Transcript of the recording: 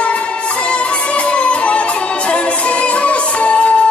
相思我情长潇洒。